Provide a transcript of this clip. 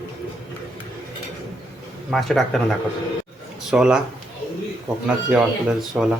मासे टाकताना दाखवतो. सोला, कोकणात जे वापरलं सोला.